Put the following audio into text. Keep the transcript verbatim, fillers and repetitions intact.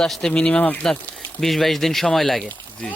আসতে মিনিমাম আপনার বিশ বাইশ দিন সময় লাগে। জি।